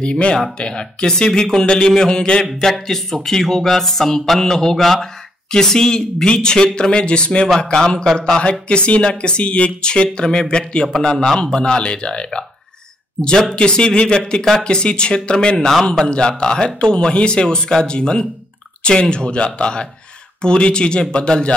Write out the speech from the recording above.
में आते हैं। किसी भी कुंडली में होंगे, व्यक्ति सुखी होगा, संपन्न होगा। किसी भी क्षेत्र में जिसमें वह काम करता है, किसी न किसी एक क्षेत्र में व्यक्ति अपना नाम बना ले जाएगा। जब किसी भी व्यक्ति का किसी क्षेत्र में नाम बन जाता है तो वहीं से उसका जीवन चेंज हो जाता है, पूरी चीजें बदल जाती।